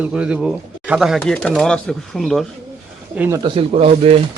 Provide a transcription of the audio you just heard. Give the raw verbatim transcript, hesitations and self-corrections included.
করে দেবো। সাদা খাকি একটা নর আছে খুব সুন্দর, এই নটটা সেল করা হবে।